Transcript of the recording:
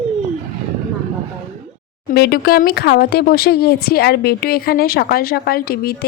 বেটুকে আমি খাওয়াতে বসে গিয়েছি, আর বেটু এখানে সকাল সকাল টিভিতে।